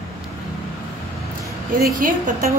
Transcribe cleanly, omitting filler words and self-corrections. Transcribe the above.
ये देखिए पत्ता।